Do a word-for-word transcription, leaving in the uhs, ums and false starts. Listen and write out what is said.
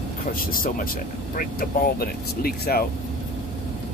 Crush this so much that I break the bulb and it leaks out.